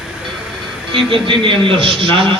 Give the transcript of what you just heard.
એ ગદ્દીની અંદર સ્નાન.